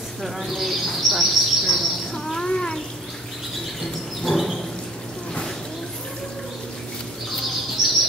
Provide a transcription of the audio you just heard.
The Runway Express. Come on.